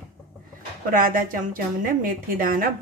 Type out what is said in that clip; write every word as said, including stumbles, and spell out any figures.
और आधा चम्मच हमने मेथी दाना।